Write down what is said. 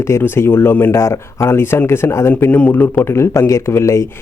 தேர்வு செய்ய உள்ளோம் என்றார். ஆனால் இஷான் கிஷன் அதன் பின்னும் உள்ளூர் போட்டிகளில் பங்கேற்கவில்லை.